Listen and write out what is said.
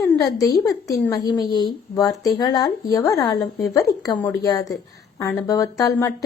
என்ற தெய்வத்தின் மகிமையை வார்த்தைகளால் எவராலும் விவரிக்க முடியாது. அனுபவத்தால் மட்டுமே.